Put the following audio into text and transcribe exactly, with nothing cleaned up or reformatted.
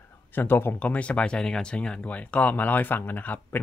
ส่วนตัวผมก็ไม่สบายใจในการใช้งานด้วย ก็มาเล่าให้ฟังกันนะครับเป็น